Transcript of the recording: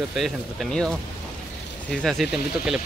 Te hayas entretenido. Si es así, te invito a que le